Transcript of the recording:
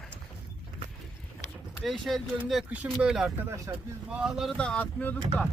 Beyşehir Gölü'nde kışın böyle arkadaşlar. Biz bu ağları da atmıyorduk da.